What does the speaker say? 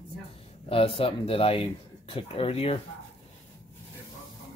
Something that I cooked earlier.